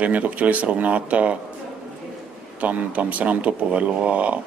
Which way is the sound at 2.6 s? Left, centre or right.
Right.